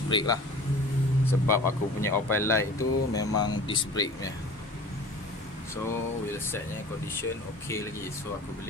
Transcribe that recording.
Brake lah. Sebab aku punya Opel Light tu memang disc brake punya. So wheel setnya condition ok lagi. So aku beli.